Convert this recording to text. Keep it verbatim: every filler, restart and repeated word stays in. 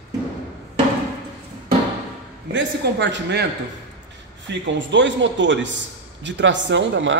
Nesse compartimento ficam os dois motores de tração da máquina.